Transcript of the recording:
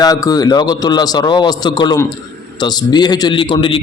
ലോകത്തുള്ള സർവ്വ വസ്തുക്കളും തസ്ബീഹ് ചൊല്ലിക്കൊണ്ടിരിക്കുന്നു.